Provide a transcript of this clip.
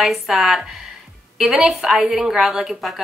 That even if I didn't grab like a pack